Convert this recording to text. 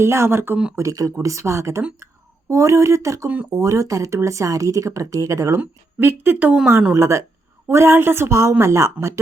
എല്ലാവർക്കും ഒരിക്കൽ കൂടി സ്വാഗതം. ഓരോരുത്തർക്കും ഓരോ തരത്തിലുള്ള ശാരീരിക പ്രത്യേകതകളും വ്യക്തിത്വവുമാണുള്ളത്. ഒരാളുടെ സ്വഭാവമല്ല.